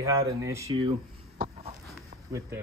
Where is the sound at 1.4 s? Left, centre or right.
Right.